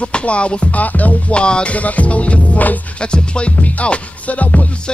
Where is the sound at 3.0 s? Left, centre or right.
Left.